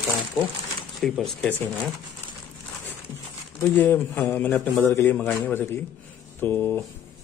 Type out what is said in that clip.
आपको स्लीपर्स कैसी हैं। तो ये मैंने अपने मदर के लिए मंगाई है बेसिकली। तो।